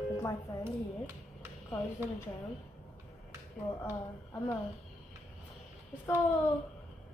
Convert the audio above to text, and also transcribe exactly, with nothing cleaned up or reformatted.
With my friend here. Car's gonna drown. Well, uh, I'm gonna let's go.